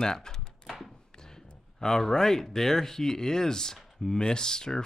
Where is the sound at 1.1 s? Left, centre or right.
Centre.